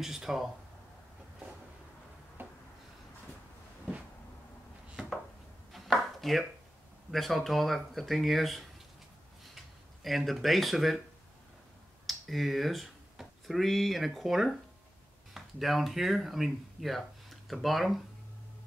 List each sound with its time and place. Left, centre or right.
0.0 s speech: centre
2.4 s a sound: right
5.7 s chopping: centre
7.1 s speech: centre
10.0 s speech: centre
12.1 s speech: centre